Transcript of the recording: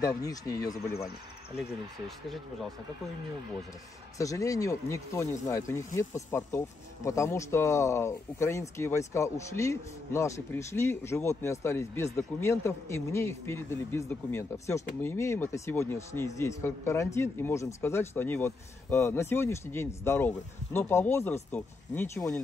Давнишнее ее заболевание. Олег Алексеевич, скажите, пожалуйста, а какой у нее возраст? К сожалению, никто не знает, у них нет паспортов, потому что украинские войска ушли, наши пришли, животные остались без документов, и мне их передали без документов. Все, что мы имеем, это сегодняшний здесь карантин, и можем сказать, что они вот на сегодняшний день здоровы. Но по возрасту ничего нельзя.